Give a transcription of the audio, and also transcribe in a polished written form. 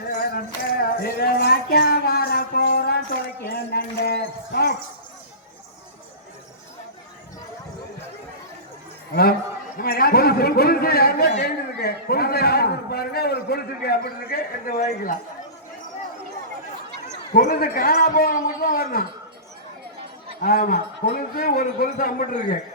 இது வாக்கியா வார போறோம் துளைக்க நண்டு. கொலுசு கொலுசு யாருன்னா கேள்வி இருக்கு. கொலுசு யாரு பாருங்க, ஒரு கொலுசுக்கு அப்படி இருக்கு, எடுத்து வாங்கிக்கலாம். கொலுசு காணா போன மட்டும் தான் வரணும். ஆமா, கொலுசு ஒரு கொலுசு அம்பிட்டு இருக்கு.